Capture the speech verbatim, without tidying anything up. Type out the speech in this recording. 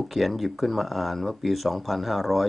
เขียนหยิบขึ้นมาอ่านเมื่อปี สองพันห้าร้อย